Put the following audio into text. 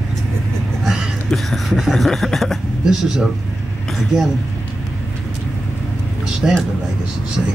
This is, again, a standard, I guess you'd say.